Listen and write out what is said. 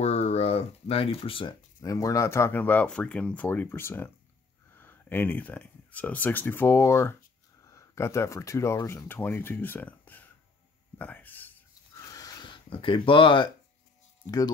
We're 90%. And we're not talking about freaking 40% anything. So 64, got that for $2.22. Nice. Okay, but good.